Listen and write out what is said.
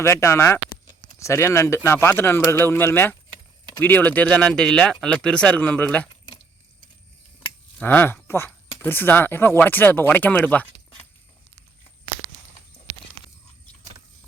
வேட்டானா சரியான நண்டு. நான் பார்த்த நண்பர்களே, உண்மையாலுமே வீடியோவில் தெரியுதானான்னு தெரியல, நல்லா பெருசாக இருக்குது நண்பர்களே. ஆ அப்பா பெருசு தான். எப்பா உடச்சிடாதப்பா, உடைக்காம எடுப்பா.